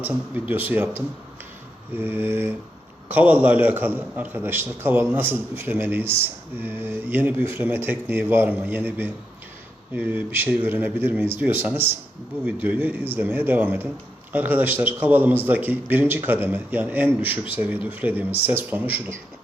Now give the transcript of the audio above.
Videosu yaptım. Kavalla alakalı arkadaşlar, kaval nasıl üflemeliyiz? Yeni bir üfleme tekniği var mı? Yeni bir şey öğrenebilir miyiz diyorsanız bu videoyu izlemeye devam edin. Arkadaşlar, kavalımızdaki birinci kademe, yani en düşük seviyede üflediğimiz ses tonu şudur.